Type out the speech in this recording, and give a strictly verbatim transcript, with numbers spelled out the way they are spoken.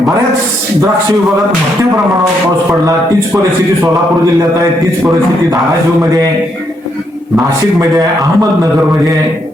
बऱ्याच द्राक्ष विभागात मोठ्या प्रमाणावर पाऊस पडला. तीच परिस्थिती सोलापूर जिल्ह्यात आहे, तीच परिस्थिती धाराशिवमध्ये आहे, नाशिकमध्ये आहे, अहमदनगरमध्ये आहे.